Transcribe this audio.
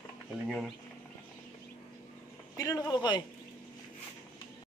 Kalingaw. Pila na ka ba kay?